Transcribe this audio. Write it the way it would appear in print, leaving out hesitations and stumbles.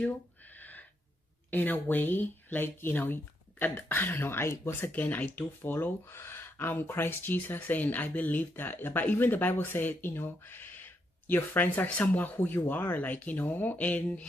You in a way, like, you know, I don't know. Once again, I do follow Christ Jesus, and I believe that, but even the Bible said, you know, your friends are somewhat who you are, like, you know, and